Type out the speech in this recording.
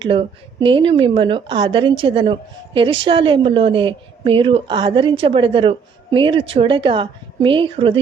నేను మిమ్మను ఆదరించెదను. యెరూషలేములోనే మీరు ఆదరించబడెదరు. మీరు చూడగా మీ హృదయ.